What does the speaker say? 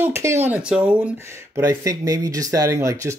Okay on its own, but I think maybe just adding like just